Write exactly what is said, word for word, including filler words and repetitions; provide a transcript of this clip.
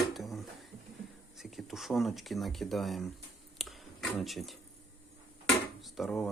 То всякі тушоночки накидаємо. Значить, старого.